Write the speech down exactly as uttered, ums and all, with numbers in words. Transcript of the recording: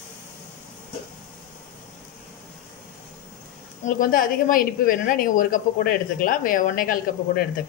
உங்களுக்கு வந்து அதிகமாக இனிப்பு வேணும்னா நீங்கள் ஒரு கப்பு கூட எடுத்துக்கலாம், வே ஒன்றே கால் கப்பு கூட எடுத்துக்கலாம்.